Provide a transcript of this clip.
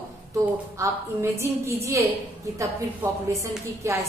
तो आप इमेजिन कीजिए कि तब फिर पॉपुलेशन की क्या।